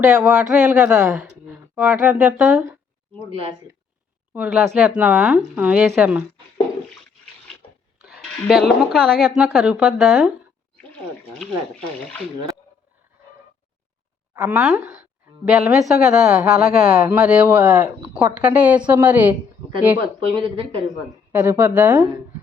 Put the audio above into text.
Water వేయాలి కదా, water ఎంత వేస్తావు? 3 గ్లాసులు. 3 గ్లాసులు వేస్తున్నావా? వేసామ్మా. బెల్లం ముక్కలు అలాగే వేస్తున్నావు, కరిగిపోద్దా? అమ్మా బెల్లం వేసావు కదా అలాగా, మరి కొట్టకుండా వేసావు మరి. కరిగిపోద్ది, పొయ్యి మీద పెడితే కరిగిపోద్ది. కరిగిపోద్దా?